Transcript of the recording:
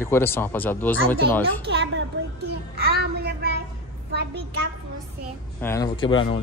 Decoração, rapaziada, 2,99. Não quebra, porque a mulher vai brigar com você. É, não vou quebrar não.